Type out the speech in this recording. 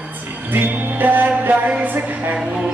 ที่ดินแดนใดสักแห่ง